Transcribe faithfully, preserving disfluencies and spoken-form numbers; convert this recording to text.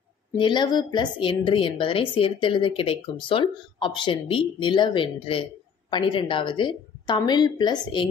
நிலவு பிளஸ் என்று என்பதனை சேர்த்தெழுத கிடைக்கும் சொல் ஆப்ஷன் பி நிலவென்று. பனிரெண்டாவது, தமிழ் பிளஸ்.